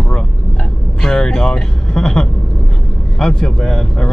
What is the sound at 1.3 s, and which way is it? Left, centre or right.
Speech, centre.